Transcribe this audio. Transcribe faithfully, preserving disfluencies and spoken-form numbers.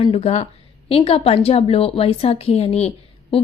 పండుగ, ఇంకా పంజాబ్లో వైశాఖి అని.